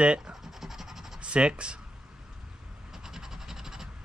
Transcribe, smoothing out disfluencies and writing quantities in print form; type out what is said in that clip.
Sit. 6.